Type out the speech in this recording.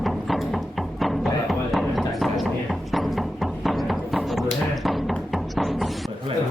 ว่าเลยนะจ่ายเนี่ย 6 5เปิดเท่าไหร่วะ